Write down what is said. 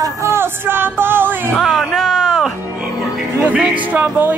Oh, Stromboli! Oh no! Do you think Stromboli